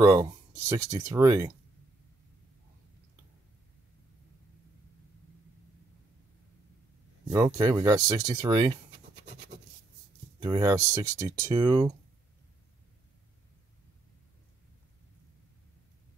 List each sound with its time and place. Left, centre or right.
0.0 s speech: centre
7.2 s speech: centre
10.4 s speech: centre